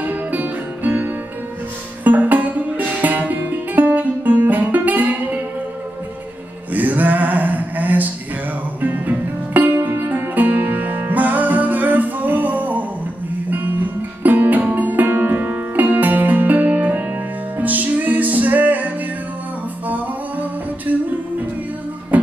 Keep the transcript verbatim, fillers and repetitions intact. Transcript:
Will I ask your mother for you? She said you were far too young.